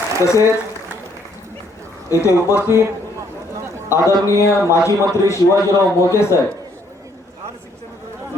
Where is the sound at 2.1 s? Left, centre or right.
Left.